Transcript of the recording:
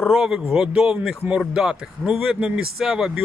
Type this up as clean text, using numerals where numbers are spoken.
Здорових, вгодованих, мордатих. Ну, видно, місцева.